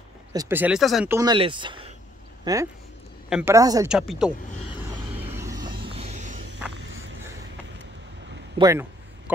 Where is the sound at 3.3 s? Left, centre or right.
Centre.